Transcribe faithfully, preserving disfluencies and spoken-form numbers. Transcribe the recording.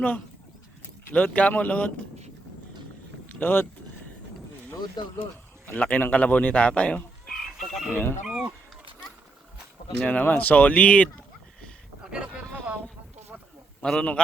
No. Load ka mo, load. Load. Load daw, load. Ang laki ng kalabaw ni tatay, oh. Ayan. Yan naman, solid. Marunong ka?